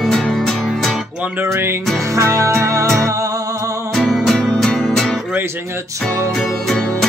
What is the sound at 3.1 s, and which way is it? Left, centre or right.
Music, right.